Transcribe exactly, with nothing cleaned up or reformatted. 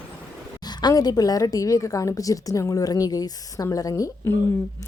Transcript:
അങ്ങനെ ഈ പിള്ളേരെ ടി വി ഒക്കെ കാണിപ്പിച്ചിരുത്തി ഞങ്ങൾ ഇറങ്ങി ഗൈസ്, നമ്മളിറങ്ങി. ഉം.